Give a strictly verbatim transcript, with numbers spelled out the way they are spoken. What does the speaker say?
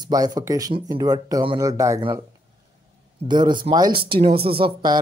Bifurcation into a terminal diagonal. There is mild stenosis of